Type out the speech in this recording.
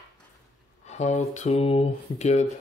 How to get